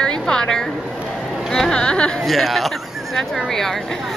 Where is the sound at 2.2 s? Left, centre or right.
Centre.